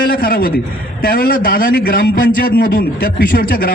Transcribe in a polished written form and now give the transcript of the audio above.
खराब होते. त्यावेळेला दादानी ग्रामपंचायतमधून त्या पिशोरच्या ग्राम.